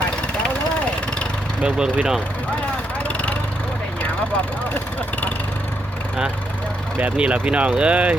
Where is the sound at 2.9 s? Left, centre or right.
Centre.